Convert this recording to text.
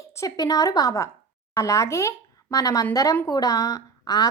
చెప్పినారు బాబా. అలాగే మనమందరం కూడా.